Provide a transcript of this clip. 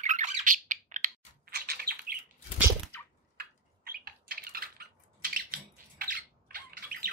(no speech)